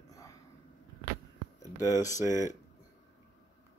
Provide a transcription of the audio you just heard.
It does say it.